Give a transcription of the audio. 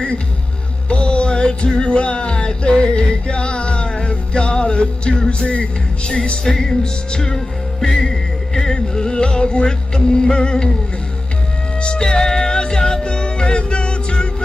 Boy, do I think I've got a doozy. She seems to be in love with the moon. Stares out the window to